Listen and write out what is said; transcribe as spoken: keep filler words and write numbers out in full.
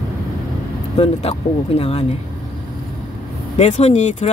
너는 딱 보고 그냥 안 해. 내 손이 들어.